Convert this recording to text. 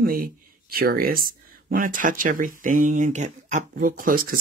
Curious, want to touch everything and get up real close because